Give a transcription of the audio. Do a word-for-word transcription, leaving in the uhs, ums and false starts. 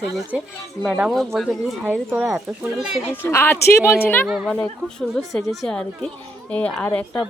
সেজেছে। ম্যাডামও বলছে, হায় রে, তোরা এত সুন্দর সেজেছিস। আছি বলছি না। মানে খুব সুন্দর সেজেছে আর কি। আর একটা।